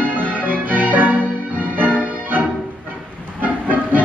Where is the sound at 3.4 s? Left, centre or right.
Right.